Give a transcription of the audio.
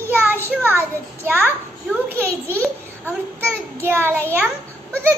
Yashu Aditya, UKG, Amrita Vidyalayam.